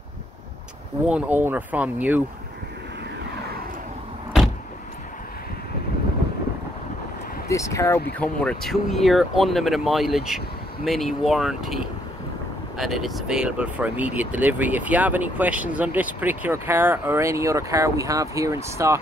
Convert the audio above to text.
One owner from new. This car will become with a 2-year unlimited mileage mini warranty, and it is available for immediate delivery. If you have any questions on this particular car or any other car we have here in stock,